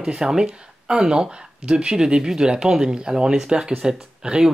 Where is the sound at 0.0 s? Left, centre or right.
Centre.